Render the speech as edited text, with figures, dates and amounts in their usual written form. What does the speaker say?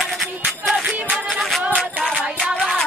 Cosimo na jota bailaba.